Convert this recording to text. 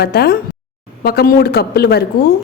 తర్వాత ఒక 3 కప్పుల వరకు.